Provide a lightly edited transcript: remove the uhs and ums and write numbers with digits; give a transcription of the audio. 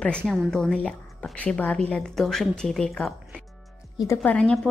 പ്രശ്നവും തോന്നില്ല. പക്ഷേ ഭാവിയിൽ അത് ദോഷം ചെയ്തേക്കാം. ഇത് പറഞ്ഞപ്പോൾ.